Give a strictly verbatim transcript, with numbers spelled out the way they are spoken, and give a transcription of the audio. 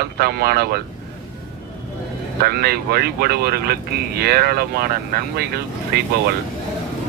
சாந்தமானவள். தன்னை வழிபடுபவர்களுக்கு ஏராளமான நன்மைகள் செய்பவள்.